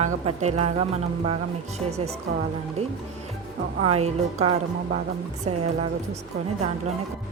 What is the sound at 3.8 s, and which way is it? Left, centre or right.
Speech, right.